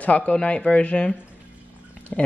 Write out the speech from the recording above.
Taco night version. And